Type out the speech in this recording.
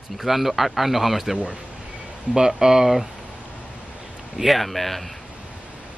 Because I know how much they're worth. But yeah, man.